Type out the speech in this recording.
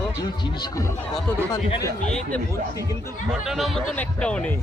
কত দোকান। এখানে মেয়েতে ভর্তি, কিন্তু পটানোর মতন একটাও নেই।